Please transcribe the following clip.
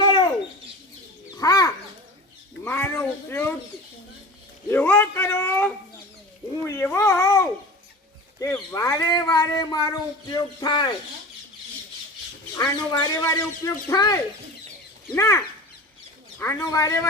કરો. હા, મારો ઉપયોગ એવો કરો, હું એવો હોઉં કે વારે વારે મારો ઉપયોગ થાય. આનો વારે વારે ઉપયોગ થાય ના, આનો વારે.